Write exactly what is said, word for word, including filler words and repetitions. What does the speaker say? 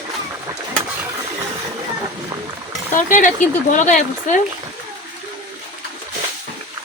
তরকারিটা কিন্তু ভালো গায়ে পড়ছে।